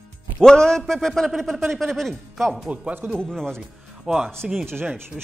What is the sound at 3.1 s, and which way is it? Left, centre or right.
Speech, centre.